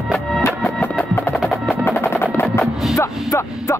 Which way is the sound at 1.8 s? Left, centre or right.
Left.